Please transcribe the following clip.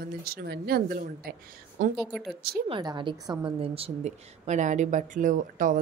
సంబంధించినవన్నీ అందులో ఉంటాయి. ఇంకొకటి వచ్చి మా డాడీకి సంబంధించింది. మా డాడీ బట్టలు, టవల్స్.